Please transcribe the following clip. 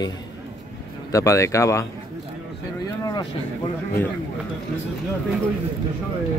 Tapa de cava. Pero yo no lo sé, por eso no tengo.